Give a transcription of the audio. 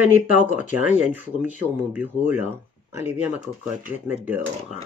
N'ai pas encore. Tiens, il y a une fourmi sur mon bureau, là. Allez, viens, ma cocotte, je vais te mettre dehors.